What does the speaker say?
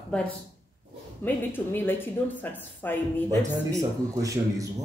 But maybe to me, like, you don't satisfy me. But Alice, a quick question is,